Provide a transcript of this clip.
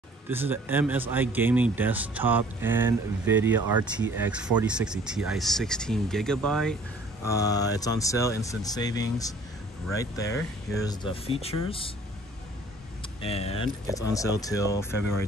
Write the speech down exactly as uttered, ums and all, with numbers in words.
This is the M S I Gaming Desktop NVIDIA R T X forty sixty Ti sixteen gigabyte. Uh, it's on sale, instant savings right there. Here's the features, and it's on sale till February.